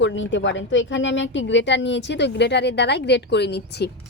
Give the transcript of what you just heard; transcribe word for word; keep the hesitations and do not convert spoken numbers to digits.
করে নিতে পারেন। তো এখানে আমি একটি গ্রেটার নিয়েছি, তো গ্রেটারের দ্বারাই গ্রেট করে নিচ্ছি।